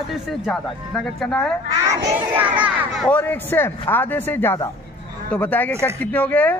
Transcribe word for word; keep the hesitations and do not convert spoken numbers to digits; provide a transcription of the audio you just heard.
आधे से ज्यादा। कितना कट करना है? आधे से ज्यादा। और एक सेम आधे से ज्यादा। तो बताया गया कट कितने हो गए?